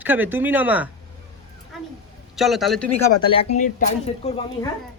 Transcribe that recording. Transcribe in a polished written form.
খাবে তুমি না মা? আমি। চলো তাহলে তুমি খাবা, তাহলে 1 minute time set করবো আমি। হ্যাঁ।